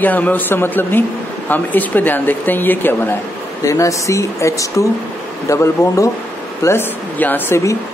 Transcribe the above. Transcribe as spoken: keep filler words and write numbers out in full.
हमें उससे मतलब नहीं, हम इस पे ध्यान देखते हैं ये क्या बना है। देखना C H two double bond O plus यहाँ से भी।